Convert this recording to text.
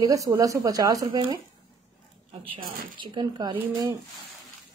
मिलेगा 1650 रुपये में। अच्छा, चिकनकारी में।